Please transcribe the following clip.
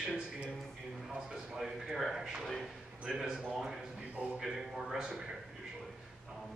Patients in hospice palliative care actually live as long as people getting more aggressive care, usually.